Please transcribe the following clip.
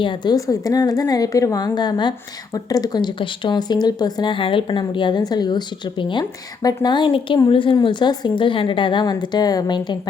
So இதனால தான் நிறைய பேர் வாங்காமல் ஒட்டுறது கொஞ்சம் கஷ்டம், சிங்கிள் பர்சனாக ஹேண்டில் பண்ண முடியாதுன்னு சொல்லி யோசிச்சுட்ருப்பீங்க. பட் நான் இன்றைக்கி முழுசு முழுசாக சிங்கிள் ஹேண்டடாக தான் வந்துட்டு மெயின்டைன்.